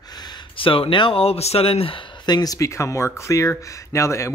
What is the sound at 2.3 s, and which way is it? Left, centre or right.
Speech, left.